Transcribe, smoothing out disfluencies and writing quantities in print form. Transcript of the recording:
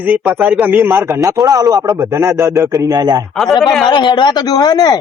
50 રૂપિયા મેં મારા ઘરના થોડા આલું, આપડે બધાના 10 10 કરીને આલ્યા. અરે પણ મારે હેડવા તો જોવે ને.